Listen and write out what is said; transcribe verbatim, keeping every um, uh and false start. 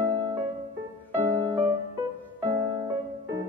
(no speech)